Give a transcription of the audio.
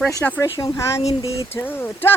Fresh na fresh yung hangin dito.